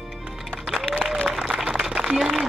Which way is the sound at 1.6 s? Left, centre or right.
Centre.